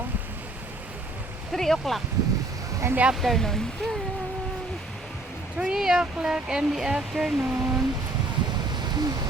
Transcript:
3 o'clock in the afternoon. 3 o'clock in the afternoon.